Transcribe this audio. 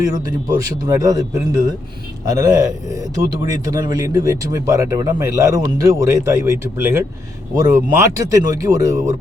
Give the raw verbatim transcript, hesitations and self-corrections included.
இருபத்தஞ்சி முப்பது வருஷத்துக்கு முன்னாடி தான் அது பிரிந்தது. அதனால் தூத்துக்குடி, திருநெல்வேலி என்று வேற்றுமை பாராட்ட வேண்டாம். நம்ம எல்லாரும் ஒன்று, ஒரே தாய் வயிற்று பிள்ளைகள். ஒரு மாற்றத்தை நோக்கி ஒரு ஒரு.